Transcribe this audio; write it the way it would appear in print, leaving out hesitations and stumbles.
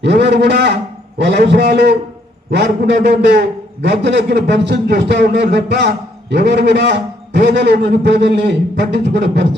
ఎవరు కూడా వాళ్ళ అవసరాలు వారికి ఉన్నటువంటి గద్దెలెక్కిన పరిస్థితిని చూస్తూ ఉన్నారు తప్ప ఎవరు కూడా పేదలు నిరుపేదల్ని పట్టించుకునే పరిస్థితి.